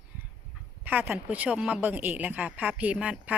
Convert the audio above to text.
พาท่านผู้ชมมาเบิ่งอีกแล้วค่ะพาพี่มาพา